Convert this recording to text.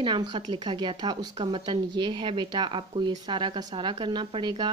नाम ख़त लिखा गया था उसका मतन ये है। बेटा, आपको ये सारा का सारा करना पड़ेगा।